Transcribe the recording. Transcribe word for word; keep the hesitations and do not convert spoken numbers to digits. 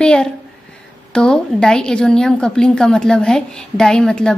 Pair. तो die azonium coupling का मतलब है डाई मतलब।